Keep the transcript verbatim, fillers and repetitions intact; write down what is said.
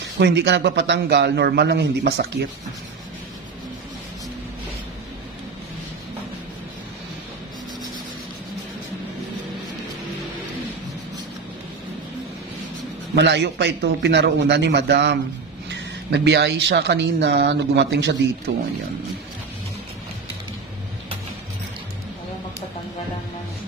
Kung hindi ka nagpapatanggal, normal lang hindi masakit. Malayo pa ito pinaroonan ni Madam. Nagbiyahe siya kanina, nung dumating siya dito. Ayan. Kaya magpatanggal lang ng